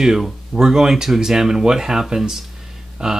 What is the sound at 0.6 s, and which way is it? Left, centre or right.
Speech, centre.